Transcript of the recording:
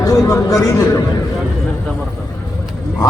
നമുക്കറിയില്ലല്ലോ.